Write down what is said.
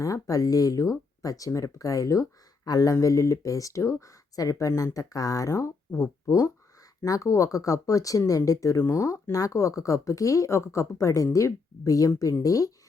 పల్లీలు, పచ్చిమిరపకాయలు, అల్లం వెల్లుల్లి పేస్టు, సరిపడినంత కారం, ఉప్పు. నాకు ఒక కప్పు వచ్చిందండి తురుము. నాకు ఒక కప్పుకి ఒక కప్పు పడింది బియ్యం పిండి.